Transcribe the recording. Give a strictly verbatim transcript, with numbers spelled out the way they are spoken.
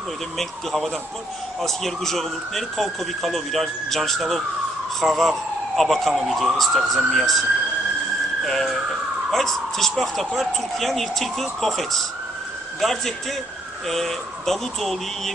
Որովհետև մենք կհավատանք, որ այս երկու ժողովուրդները քով քովի գալով, իրար ճանչնալով խաղաղ ապագա մը պիտի ստեղծեն միասին։ Բայց դժբախտաբար Թուրքիան իր դիրքը փոխեց։ Կարծեք թե Դավութօղլուի։